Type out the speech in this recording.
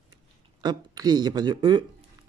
Hop, clé, il n'y a pas de E.